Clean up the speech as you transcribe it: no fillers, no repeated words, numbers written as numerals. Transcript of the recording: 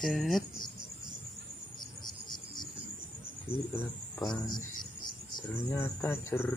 Dilepas, ternyata.